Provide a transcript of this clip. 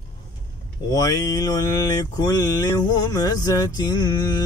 ويل لكل همزة.